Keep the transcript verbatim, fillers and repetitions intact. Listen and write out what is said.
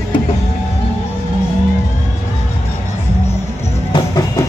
(no speech)